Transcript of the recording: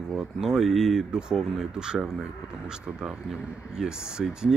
Вот, но и духовные, душевные, потому что, да, в нем есть соединение.